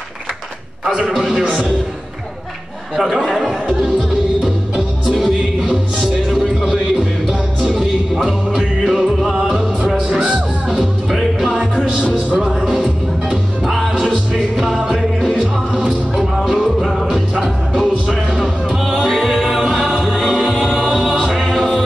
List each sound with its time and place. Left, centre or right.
1.1 s a man's voice: centre
3.0 s speech: centre
5.0 s music: centre
5.9 s music: centre
7.7 s music: centre
11.1 s music: centre
12.6 s music: centre
14.3 s music: centre
16.2 s music: centre
18.0 s music: centre
19.0 s music: centre
20.2 s a capella: centre
20.6 s choir: centre
21.3 s music: centre